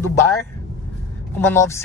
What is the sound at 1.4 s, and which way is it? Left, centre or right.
Speech, centre.